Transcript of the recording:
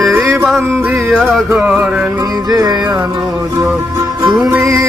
বান্ধিয়া ঘর নিজে আনো জল। তুমি।